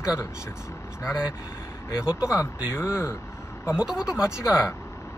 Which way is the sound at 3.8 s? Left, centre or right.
Centre.